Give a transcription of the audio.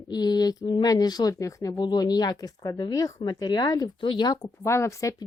І в мене жодних не було ніяких складових матеріалів, то я купувала все.